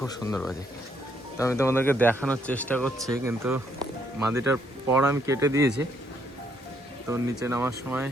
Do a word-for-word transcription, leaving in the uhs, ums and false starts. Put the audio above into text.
খুব সুন্দর বাজি। তো আমি তোমাদেরকে দেখানোর চেষ্টা করছি, কিন্তু মাদিটার পর আমি কেটে দিয়েছি, তো নিচে নামার সময়।